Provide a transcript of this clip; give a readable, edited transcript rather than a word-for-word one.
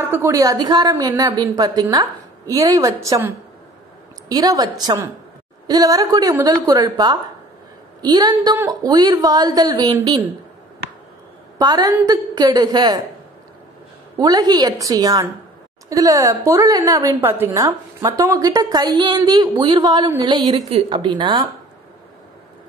பார்க்கக்கூடிய அதிகாரம் என்ன அப்படின்னு பார்த்தீங்கன்னா இறைவச்சம், இரவச்சம். இதுல வரக்கூடிய முதல் குறள்பா, இறந்தும் உயிர் வாழ்தல் வேண்டின் பரந்து கெடுக உலகியற்றியான். இதுல பொருள் என்ன அப்படின்னு பாத்தீங்கன்னா, மத்தவங்க கிட்ட கையேந்தி உயிர் வாழும் நிலை இருக்கு அப்படின்னா